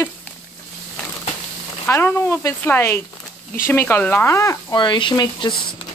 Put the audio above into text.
I don't know if it's like you should make a lot or you should make just